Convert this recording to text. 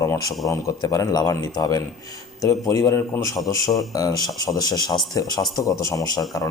পরামর্শ গ্রহণ করতে পারেন, লাভান্বিত হবেন। তবে পরিবারের কোনো সদস্যের স্বাস্থ্যগত সমস্যার কারণে।